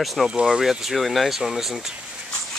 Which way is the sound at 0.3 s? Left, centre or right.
Centre.